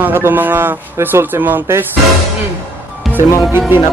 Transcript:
Katong mga results sa imong test. Sa imong kidney na.